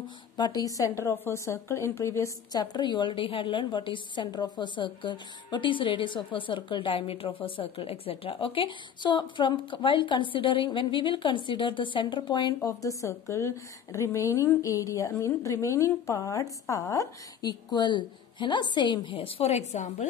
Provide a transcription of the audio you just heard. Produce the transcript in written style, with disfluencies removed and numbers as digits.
What is center of a circle? In previous chapter you already had learned what is center of a circle, what is radius of a circle, diameter of a circle, etc. Okay, so from while considering, when we will consider the center point of the circle, remaining area, I mean remaining parts are equal, है ना, same है. For example,